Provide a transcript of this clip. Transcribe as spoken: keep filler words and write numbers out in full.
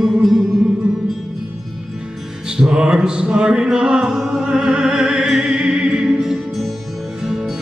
Starry, starry night.